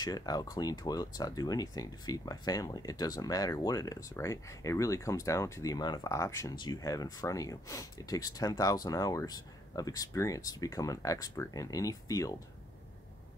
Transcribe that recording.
Shit, I'll clean toilets, I'll do anything to feed my family. It doesn't matter what it is, right? It really comes down to the amount of options you have in front of you. It takes 10,000 hours of experience to become an expert in any field.